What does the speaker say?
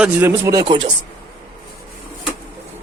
Civcivlerimizi buraya koyacağız.